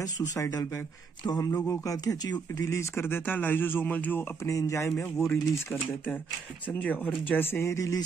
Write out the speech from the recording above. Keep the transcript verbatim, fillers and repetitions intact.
Suicidal bag. तो हम लोगों का क्या चीज रिलीज कर देता है, लाइसोसोमल जो अपने एंजाइम है वो रिलीज कर देते हैं, समझे। और जैसे ही रिलीज।